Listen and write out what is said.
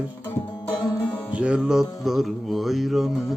Cellatlar bayramı.